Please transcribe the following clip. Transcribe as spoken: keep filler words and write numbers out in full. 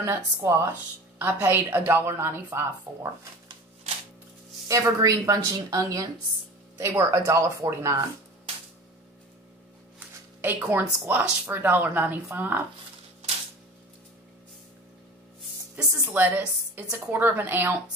Butternut squash, I paid a dollar ninety-five for. Evergreen bunching onions, they were a dollar forty-nine. Acorn squash for a dollar ninety-five. This is lettuce. It's a quarter of an ounce.